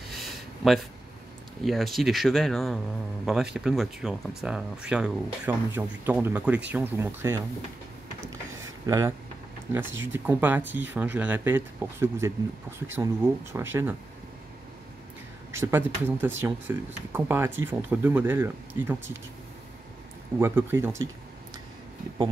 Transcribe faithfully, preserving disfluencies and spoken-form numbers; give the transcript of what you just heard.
Bref, il y a aussi les Chevelle, hein. Bref, il y a plein de voitures comme ça, au fur, au fur et à mesure du temps de ma collection, je vous montrerai. Hein. Là, là, là, c'est juste des comparatifs, hein, je le répète, pour ceux que vous êtes, pour ceux qui sont nouveaux sur la chaîne. Je fais pas des présentations, c'est des comparatifs entre deux modèles identiques, ou à peu près identiques. Pour